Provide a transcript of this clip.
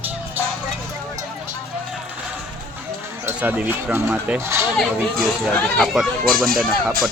પ્રસાદી વિતરણ માટે આવી ગયો છે આજે ખાપટ, પોરબંદરના ખાપટ.